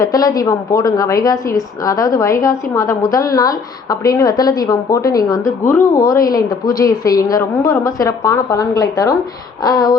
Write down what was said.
வெத்தலை தீபம் போடுங்க. அதாவது வைகாசி மாதம் முதல் நாள் அப்படின்னு வெத்தலை தீபம் போட்டு நீங்கள் வந்து குரு ஓரையில் இந்த பூஜையை செய்யுங்க. ரொம்ப ரொம்ப சிறப்பான பலன்களை தரும்.